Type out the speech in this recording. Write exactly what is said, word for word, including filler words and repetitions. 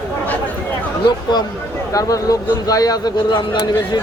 লোক কম, তারপর লোকজন যাই আছে, গরুর আমদানি বেশি।